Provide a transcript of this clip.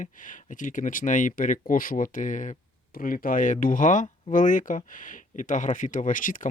А тільки починає її перекошувати, пролітає дуга велика, і та графітова щітка.